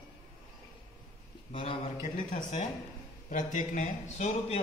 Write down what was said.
બરાબર કેટલી થશે? પ્રત્યેકને 100 રૂપિયા.